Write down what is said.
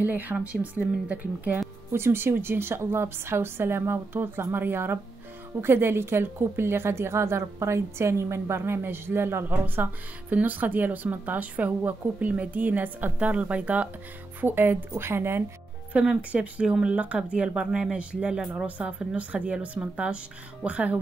لا يحرم شي مسلم من داك المكان، وتمشي وتجي ان شاء الله بالصحة والسلامة وطول العمر يا رب. وكذلك ال couple اللي غادي غادر prime الثاني من برنامج لالا العروسة في النسخة ديالو 18، فهو couple مدينة الدار البيضاء فؤاد وحنان، فما مكتبش ليهم اللقب ديال برنامج لالا العروسة في النسخة ديالو 18، واخا.